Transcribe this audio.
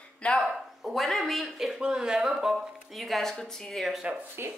Now, when I mean it will never pop, you guys could see yourself, see?